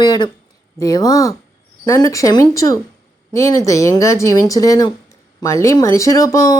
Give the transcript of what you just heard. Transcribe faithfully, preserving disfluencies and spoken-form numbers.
దేవా, నన్ను క్షమించు. నేను దెయ్యంగా జీవించలేను. మళ్ళీ మనిషి రూపం.